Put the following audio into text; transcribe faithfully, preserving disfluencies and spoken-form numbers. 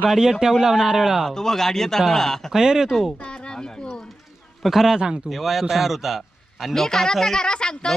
गाडयेत ठेवला नारळ. तो बघ गाडयेत आला. खय रे तो? पण खरा सांग तू. तू तेव्हा या तयार होता आणि लोकां मी खरा तर खरा सांगतो.